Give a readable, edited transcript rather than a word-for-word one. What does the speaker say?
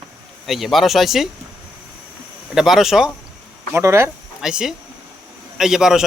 এই যে 1200 আইসি, এটা 1200 মোটরের আইসি, এই যে 1200।